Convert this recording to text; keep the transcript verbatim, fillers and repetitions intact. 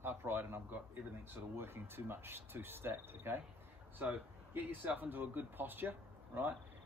upright and I've got everything sort of working too much, too stacked, okay? So get yourself into a good posture, right?